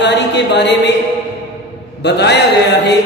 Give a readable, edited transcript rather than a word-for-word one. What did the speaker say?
के बारे में बताया गया है।